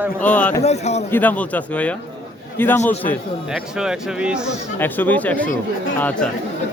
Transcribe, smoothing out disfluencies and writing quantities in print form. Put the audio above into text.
ও আচ্ছা। কি দাম বলছে আজকে ভাইয়া? কি দাম বলছে? 100, 120। 120, 100। আচ্ছা।